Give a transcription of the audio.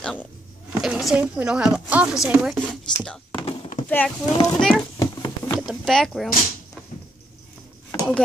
If you can see, we don't have an office anywhere. Just the back room over there. Look at the back room. Okay.